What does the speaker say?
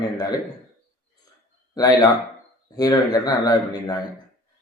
பண்ணியிருந்தார். லைலா ஹீரோயின் கேட்டால் நல்லா பண்ணியிருந்தாங்க.